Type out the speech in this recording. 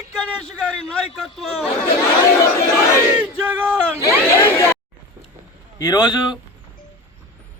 గణేష్ గారి నాయకత్వం, జగన్. ఈరోజు.